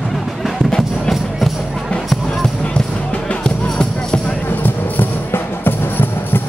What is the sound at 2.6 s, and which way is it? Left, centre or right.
Music, left.